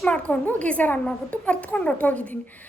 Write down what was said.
ಮಾಡಿಕೊಂಡು geyser on ಮಾಡಿಬಿಟ್ಟು ಮರ್ತ್ಕೊಂಡು ಹೊಟ್ಟೋಗಿದ್ದೀನಿ.